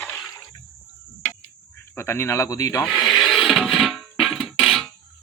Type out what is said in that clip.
இப்போ தண்ணி நல்லா கொதிக்கிட்டோம்.